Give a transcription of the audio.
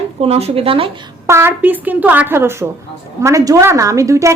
কোনো অসুবিধা নাই। পার পিস কিন্তু 1800, মানে জোড়া না, আমি দুইটা।